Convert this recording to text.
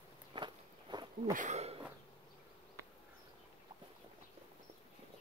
Uf.